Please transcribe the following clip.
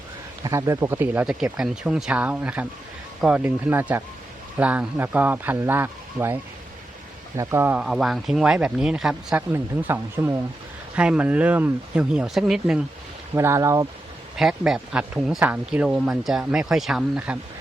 นะครับ โดยปกติเราจะเก็บกันช่วงเช้านะครับ ก็ดึงขึ้นมาจากรางแล้วก็พันรากไว้ แล้วก็เอาวางทิ้งไว้แบบนี้นะครับ สัก 1-2 ชั่วโมง ให้มันเริ่มเหี่ยวๆสักนิดนึง เวลาเราแพ็คแบบอัดถุง 3 กิโลมันจะไม่ค่อยช้ำนะครับ